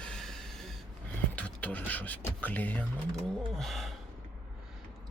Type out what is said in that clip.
Тут теж щось поклеєно було.